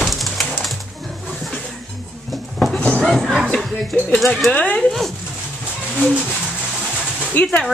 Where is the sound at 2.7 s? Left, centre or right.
Left.